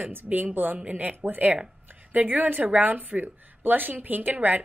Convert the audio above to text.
Being blown with air. They grew into round fruit, blushing pink and red.